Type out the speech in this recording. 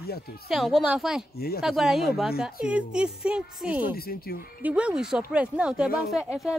Ṣé àwọn kó máa fine? Tágbára yín ò bá ká. It's the same thing. It's not the same thing. The way we suppress now, tẹ bá fẹ́ ẹ fẹ́.